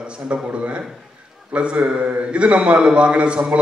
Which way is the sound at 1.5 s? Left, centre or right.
Right.